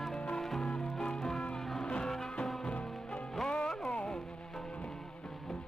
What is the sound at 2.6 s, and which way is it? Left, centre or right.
Music, left.